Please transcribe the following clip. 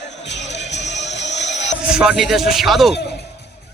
Shot নিতে এসে সাধু।